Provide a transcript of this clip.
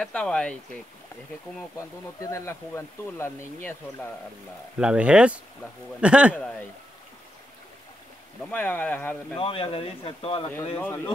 Estaba ahí, que es que como cuando uno tiene la juventud, la niñez o la vejez. La juventud, ¿verdad? Ahí. No me vayan a dejar de novia, le dice a toda la que le salud.